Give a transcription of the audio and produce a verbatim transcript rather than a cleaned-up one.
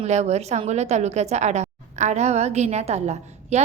बंगल्यावर सांगोला तालुक्याचा आढावा आढावा घेण्यात आला. या.